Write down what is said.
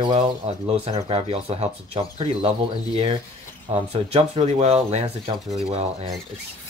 Well. The low center of gravity also helps it jump pretty level in the air. So it jumps really well, lands the jump really well, and it's